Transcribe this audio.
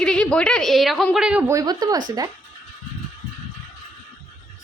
দেখি বইটা এইরকম করে কেউ বই পড়তে বসে দেখ।